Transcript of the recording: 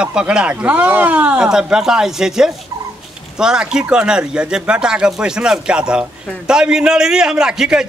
पकड़ा गेल। तऽ बेटा जे छै से तोरा की कहने रहियै जे बेटाके वैष्णव क्या था, तब ई नड़री हमरा की कहै।